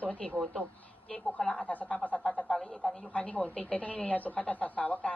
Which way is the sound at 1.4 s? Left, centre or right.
Centre.